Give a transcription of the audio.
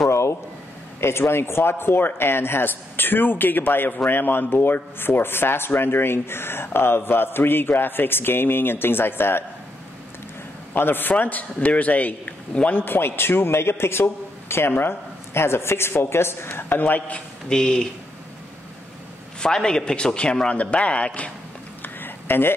Pro. It's running quad-core and has 2 gigabyte of RAM on board for fast rendering of 3D graphics, gaming, and things like that. On the front, there is a 1.2 megapixel camera. It has a fixed focus, unlike the 5 megapixel camera on the back, and it